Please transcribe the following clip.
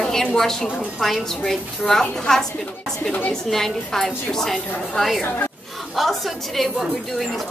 Hand washing compliance rate throughout the hospital is 95% or higher. Also today what we're doing is